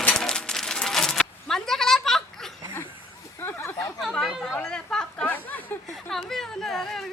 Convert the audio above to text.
மஞ்சள் colour pop. அவ்வளவுதான், popcorn. அம்பி.